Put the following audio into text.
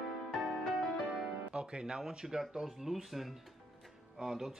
Okay, now once you got those loosened, don't